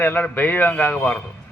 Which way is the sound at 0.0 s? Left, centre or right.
Left.